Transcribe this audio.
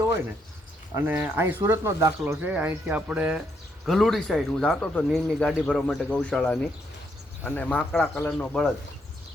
હોય ને, અને અહીં સુરતનો દાખલો છે. અહીંથી આપણે ઘલુડી સાઈડ હું જાતો હતો નીરની ગાડી ભરવા માટે ગૌશાળાની, અને માકડા કલરનો બળદ.